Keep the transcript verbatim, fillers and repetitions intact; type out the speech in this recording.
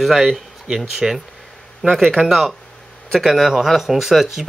就在眼前。那可以看到这个呢，它的红色基本。